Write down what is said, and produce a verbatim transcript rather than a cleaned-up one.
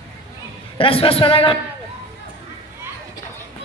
ಹ್ರಸ್ವ ಸ್ವರಗಳು.